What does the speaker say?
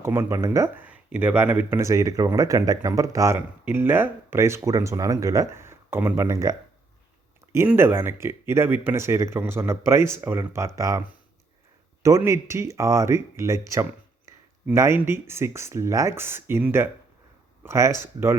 Comment பண்ணுங்கள். இந்த வேனை விற்பனை செய்யிருக்கிறவங்கள கண்டாக்ட் நம்பர் தாரன். இல்லை ப்ரைஸ் கூடன்னு சொன்னாலும் கீழே கமெண்ட் பண்ணுங்கள். இந்த வேனுக்கு இதை விற்பனை செய்திருக்கிறவங்க சொன்ன ப்ரைஸ் எவ்வளோன்னு பார்த்தா 96 லட்சம், 96 லேக்ஸ். இந்த ஹேஸ்.